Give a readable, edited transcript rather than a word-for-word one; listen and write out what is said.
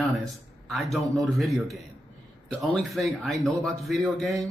Honest, I don't know the video game. The only thing I know about the video game